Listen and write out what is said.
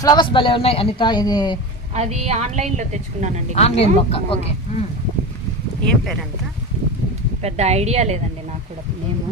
Flowers భలే ఉన్నాయి అనిత. ఇది అది ఆన్లైన్ లో తెచ్చుకున్నానండి. ఆన్లైన్ మొక్క, ఓకే. ఏం పేరంత? పెద్ద ఐడియా లేదండి నాకు కూడా. మేము.